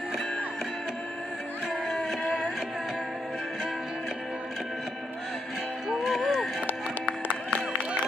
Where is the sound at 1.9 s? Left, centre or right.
Centre.